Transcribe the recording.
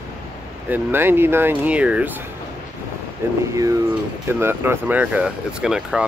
In 99 years in the North America, it's going to cross.